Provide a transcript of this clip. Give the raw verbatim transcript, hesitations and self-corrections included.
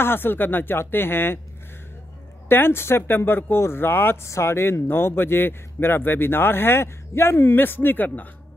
हासिल करना चाहते हैं, टेंथ सितंबर को रात साढ़े नौ बजे मेरा वेबिनार है, यार मिस नहीं करना।